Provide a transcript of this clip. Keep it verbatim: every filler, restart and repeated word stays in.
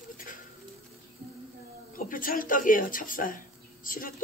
커피 찰떡이에요. 찹쌀. 시루떡.